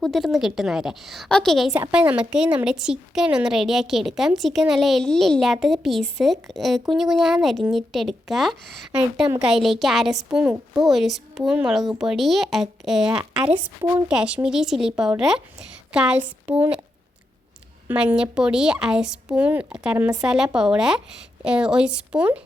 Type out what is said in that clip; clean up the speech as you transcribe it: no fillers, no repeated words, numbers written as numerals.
കുതിർന്ന് കിട്ടുന്നവരെ. Okay guys, അപ്പോൾ നമുക്ക് നമ്മുടെ ചിക്കൻ ഒന്ന് റെഡിയാക്കി എടുക്കാം. ചിക്കൻ നല്ല എല്ലില്ലാത്ത പീസ് കുഞ്ഞു കുഞ്ഞാന്നരിഞ്ഞിട്ടെടുക്കുക. എന്നിട്ട് നമുക്ക് അതിലേക്ക് അര സ്പൂൺ ഉപ്പ്, 1 സ്പൂൺ മുളക് പൊടി, അര spoon Kashmiri chilli powder, കാൽ സ്പൂൺ മഞ്ഞൾപ്പൊടി, അര spoon garam masala powder, 1 spoon.